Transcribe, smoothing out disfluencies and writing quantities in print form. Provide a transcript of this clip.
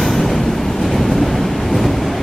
(no speech)